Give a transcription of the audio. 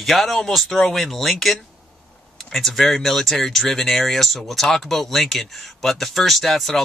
You got to almost throw in Lincoln. It's a very military-driven area, so we'll talk about Lincoln. But the first stats that I'll